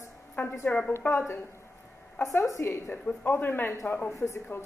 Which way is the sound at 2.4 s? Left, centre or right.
Left.